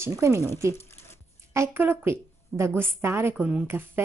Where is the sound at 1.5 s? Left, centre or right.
Right.